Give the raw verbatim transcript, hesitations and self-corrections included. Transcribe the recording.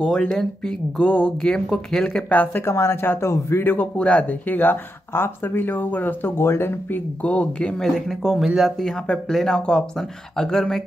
Golden pig गो game को खेल के पैसे कमाना चाहते हो, वीडियो को पूरा देखिएगा। आप सभी लोगों को दोस्तों गोल्डन पिग गो गेम में देखने को मिल जाती है यहाँ पे प्ले now का ऑप्शन। अगर मैं।